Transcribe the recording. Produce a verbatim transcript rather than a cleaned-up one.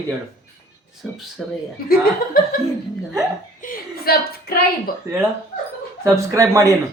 ಹೇಳು. ಸಬ್ಸರಯ್ಯ. ಸಬ್ಸ್ಕ್ರೈಬ್. ಹೇಳು, ಸಬ್ಸ್ಕ್ರೈಬ್ ಮಾಡಿ ಏನು.